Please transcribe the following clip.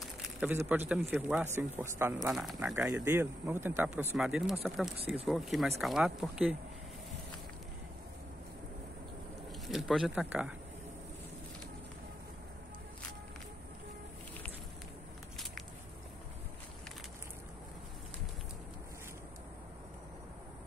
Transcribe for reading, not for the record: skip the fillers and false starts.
Talvez ele pode até me ferroar se eu encostar lá na gaia dele. Mas vou tentar aproximar dele e mostrar pra vocês. Vou aqui mais calado porque ele pode atacar.